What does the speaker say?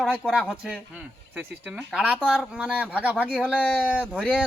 লড়াই করা হচ্ছে। সেই সিস্টেমে। কাড়া তো আর মানে ভাগাভাগি হলে ধরে।